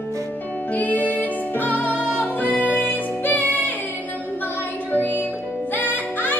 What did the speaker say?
It's always been my dream that I